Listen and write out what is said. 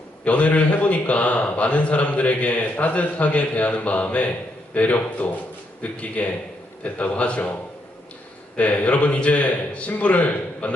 연애를 해보니까 많은 사람들에게 따뜻하게 대하는 마음에 매력도 느끼게 됐다고 하죠. 네, 여러분 이제 신부를 만나.